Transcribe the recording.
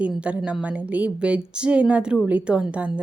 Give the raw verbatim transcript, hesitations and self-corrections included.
ತಿಂತಾರೆ ನಮ್ಮ ಮನೇಲಿ. ವೆಜ್ ಏನಾದರೂ ಉಳೀತು ಅಂತ ಅಂದರೆ.